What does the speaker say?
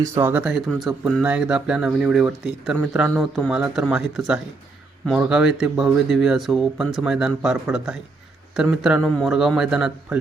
स्वागत आहे तुमचं पुन्हा एकदा आपल्या नवीन व्हिडिओवरती. तर मित्रांनो, तुम्हाला तर माहीतच आहे, मोरगाव येथे भव्य दिव्य असं ओपनचं मैदान पार पडत आहे. तर मित्रांनो, मोरगाव मैदानात.